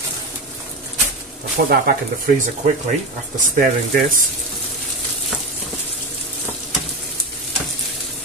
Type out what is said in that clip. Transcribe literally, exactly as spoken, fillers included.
I'll put that back in the freezer quickly after stirring this.